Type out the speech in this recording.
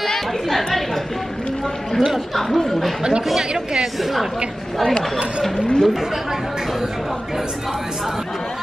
언니 그냥 이렇게 들고 갈게.